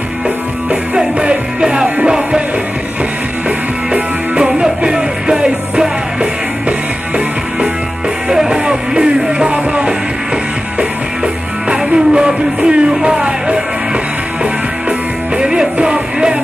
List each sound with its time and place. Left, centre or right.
0.7 s music: right
4.5 s music: right
8.3 s music: centre
11.7 s music: right